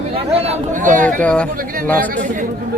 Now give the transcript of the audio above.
তো এটা লাস্ট।